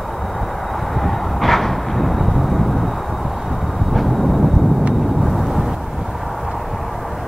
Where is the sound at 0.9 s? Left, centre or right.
Centre.